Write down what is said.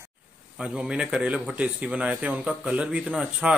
आज मम्मी ने करेले बहुत टेस्टी बनाए थे, उनका कलर भी इतना अच्छा।